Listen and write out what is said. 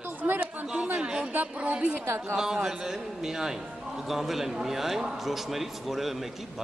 Տողները պնդում են, որ դա պրոբի հետ է կապված։ Տուգանվել են միայն դրոշմերից որևէ մեկի։